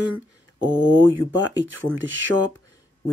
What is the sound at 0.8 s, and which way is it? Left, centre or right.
Speech, right.